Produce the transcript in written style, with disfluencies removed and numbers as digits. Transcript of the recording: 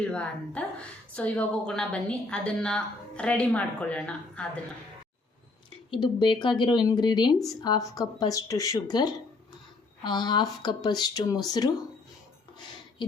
ಇಲ್ವಾ ಅಂತ. ಸೊ ಇವಾಗ ಹೋಗೋಣ ಬನ್ನಿ, ಅದನ್ನು ರೆಡಿ ಮಾಡ್ಕೊಳ್ಳೋಣ. ಅದನ್ನು ಇದಕ್ಕೆ ಬೇಕಾಗಿರೋ ಇಂಗ್ರೀಡಿಯೆಂಟ್ಸ್: ಹಾಫ್ ಕಪ್ಪಷ್ಟು ಶುಗರ್, ಹಾಫ್ ಕಪ್ಪಷ್ಟು ಮೊಸರು.